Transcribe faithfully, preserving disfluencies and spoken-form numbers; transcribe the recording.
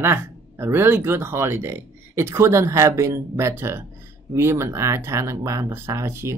ណាស់ A really good holiday. It couldn't have been better. វាមិនអាចថានឹងបានប្រសើរជាង។